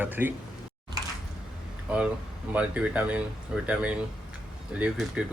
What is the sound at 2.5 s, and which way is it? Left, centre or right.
Speech, centre.